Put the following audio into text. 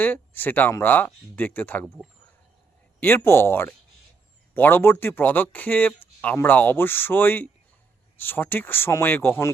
সেটা আমরা দেখতে থাকব। এরপর পরবর্তী পদক্ষেপ আমরা অবশ্যই সঠিক সময়ে গ্রহণ।